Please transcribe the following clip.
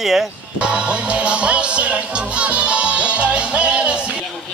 ¿Eh?